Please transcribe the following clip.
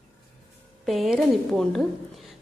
പേര നിപ്പുണ്ട്.